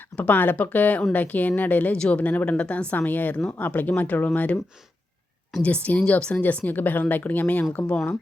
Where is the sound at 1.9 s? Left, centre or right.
Left.